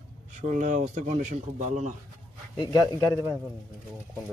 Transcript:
শরীরের অবস্থা কন্ডিশন খুব ভালো না। এই গাড়িতে। কোন?